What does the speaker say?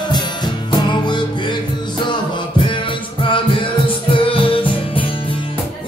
Are we pictures of our parents, prime ministers?